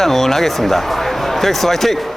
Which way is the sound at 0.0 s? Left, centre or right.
Centre.